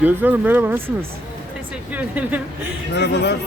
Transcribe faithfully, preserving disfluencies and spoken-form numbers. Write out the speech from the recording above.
Gözde Hanım merhaba, nasılsınız? Teşekkür ederim. Merhabalar.